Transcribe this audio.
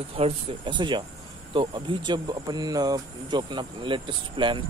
Thursday ऐसे जाओ। तो अभी जब अपन जो अपना लेटेस्ट प्लान।